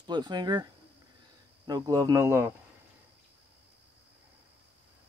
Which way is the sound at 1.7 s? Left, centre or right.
Centre.